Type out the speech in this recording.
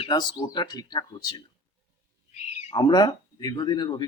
তার স্কোরটা ঠিকঠাক হচ্ছে না। আমরা দীর্ঘদিনের।